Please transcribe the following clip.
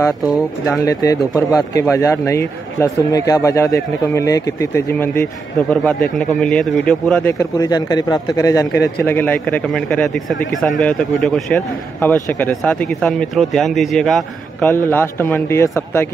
तो जान लेते हैं दोपहर बाद के बाजार नई लहसुन में क्या बाजार देखने को मिले, कितनी तेजी मंदी दोपहर बाद देखने को मिली है। तो वीडियो पूरा देखकर पूरी जानकारी प्राप्त करें। जानकारी अच्छी लगे लाइक करें, कमेंट करें, अधिक से अधिक किसान भाइयों तक वीडियो को शेयर अवश्य करें। साथ ही किसान मित्रों ध्यान दीजिएगा, कल लास्ट मंडी है सप्ताह की।